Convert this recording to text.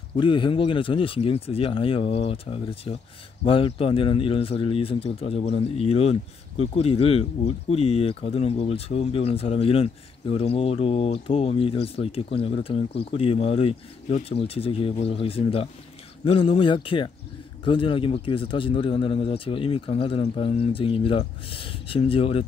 우리의 행복에는 전혀 신경 쓰지 않아요. 자, 그렇죠. 말도 안 되는 이런 소리를 이성적으로 따져보는 이런 꿀꿀이를 우리에 가두는 법을 처음 배우는 사람에게는 여러모로 도움이 될 수도 있겠군요. 그렇다면 꿀꿀이의 말의 요점을 지적해 보도록 하겠습니다. 너는 너무 약해. 건전하게 먹기 위해서 다시 노력한다는 것 자체가 이미 강하다는 방증입니다. 심지어